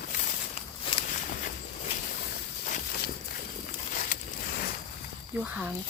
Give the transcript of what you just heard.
อยู่ข้าง